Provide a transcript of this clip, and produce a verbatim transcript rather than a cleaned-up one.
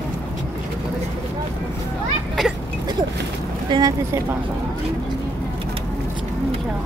Tignan natin sa ibang. Ano siya?